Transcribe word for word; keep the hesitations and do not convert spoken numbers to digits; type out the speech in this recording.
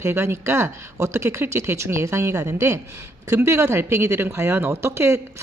배가니까 어떻게 클지 대충 예상이 가는데 금배가 달팽이들은 과연 어떻게